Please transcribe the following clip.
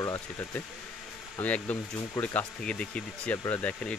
আছে এটাতে। আমি একদম জুম করে কাছ থেকে দেখিয়ে দিচ্ছি, আপনারা দেখেন।